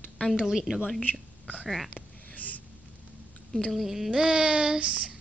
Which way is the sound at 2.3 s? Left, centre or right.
Left.